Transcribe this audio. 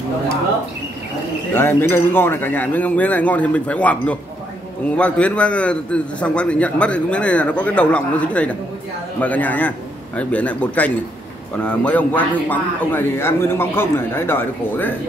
Đây, miếng đây mới ngon này cả nhà, miếng này ngon thì mình phải oảm rồi. Bác Tuyến bác xong bác thì nhận mất cái miếng này là nó có cái đầu lòng nó dính ở đây này. Mời cả nhà nhá. Đấy, biển này bột canh này. Còn mấy ông bác nước mắm, ông này thì ăn nguyên nước mắm không này, đấy đời được khổ thế.